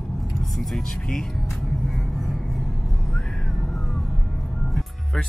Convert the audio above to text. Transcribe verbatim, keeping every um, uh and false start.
This one's H P. First.